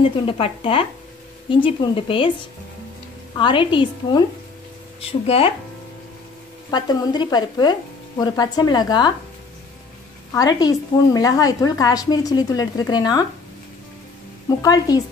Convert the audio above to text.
துண்டு பட்டை, இஞ்சி பூண்டு பேஸ்ட், அரை டீஸ்பூன் சுகர், 10 முந்திரி பருப்பு, ஒரு பச்சை மிளகாய், அரை டீஸ்பூன் மிளகாய் தூள், காஷ்மீரி சில்லி தூள் எடுத்துருக்கிறேன்னா, 3/4 டீஸ்பூன்.